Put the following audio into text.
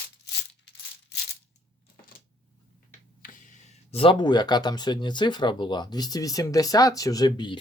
Забув, яка там сьогодні цифра була. 280 чи вже більше?